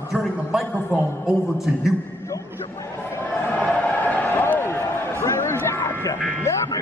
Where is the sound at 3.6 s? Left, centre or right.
Left.